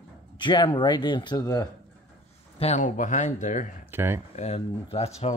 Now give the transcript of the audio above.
Jam right into the panel behind there. Okay. And that's how